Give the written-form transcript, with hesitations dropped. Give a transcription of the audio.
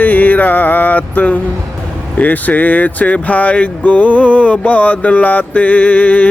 এই রাত এসেছে ভাগ্য বদলাতে।